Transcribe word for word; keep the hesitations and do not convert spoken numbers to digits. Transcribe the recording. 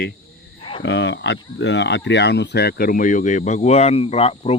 अ, आत- अत्री अनुसया कर्मयोग आहे. भगवान रा प्रभू.